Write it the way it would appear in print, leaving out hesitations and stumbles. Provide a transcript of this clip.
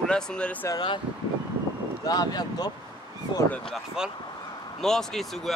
Som dere ser der. Der er vi endt opp. Foreløpig i hvert fall. Nå skal vi vise hvor god jeg